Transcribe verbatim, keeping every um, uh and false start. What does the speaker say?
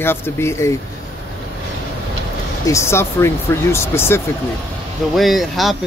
Have to be a a suffering for you specifically. The way it happens.